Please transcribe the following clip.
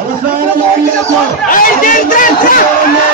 അവസാന ലൈനിലേക്ക്.